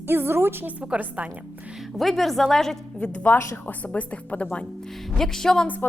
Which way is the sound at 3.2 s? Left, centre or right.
Left.